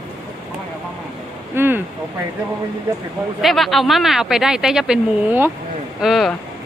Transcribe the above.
เอาไปแต่ว่ามันจะเป็นหมู แต่ว่าเอามามาเอาไปได้ แต่อย่าเป็นหมู เออ เออ